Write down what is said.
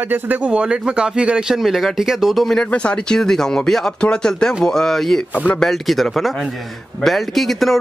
जैसे देखो वॉलेट में काफी कलेक्शन मिलेगा, ठीक है। 2-2 मिनट में सारी चीजें दिखाऊंगा भैया। अब थोड़ा चलते हैं ये अपना बेल्ट की तरफ, है ना। हाँ जी, हाँ जी। बेल्ट की कितना